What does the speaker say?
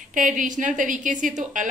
Traditional तरीके से तो अलग।